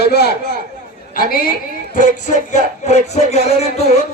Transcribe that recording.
आणि प्रेक्षक गॅलरीतून.